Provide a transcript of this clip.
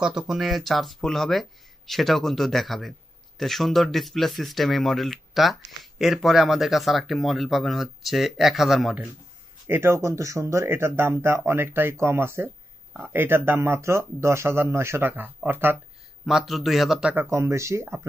কতক্ষণে চার্জ ফুল হবে সেটাও কিন্তু দেখাবে। তো সুন্দর ডিসপ্লে সিস্টেম এই মডেলটা। এরপরে আমাদের কাছে আর একটি মডেল পাবেন হচ্ছে 1000 মডেল। এটাও কিন্তু সুন্দর, এটার দামটা অনেকটাই কম আছে। এটার দাম মাত্র 10,900 টাকা, অর্থাৎ মাত্র 2000 টাকা কম বেশি।